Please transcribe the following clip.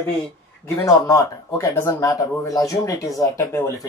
Be given or not, okay, doesn't matter. We will assume it is a Tebbe olefin.